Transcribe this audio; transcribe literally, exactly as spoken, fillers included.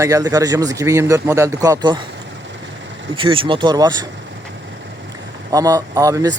Geldik, aracımız iki bin yirmi dört model Ducato. iki üç motor var. Ama abimiz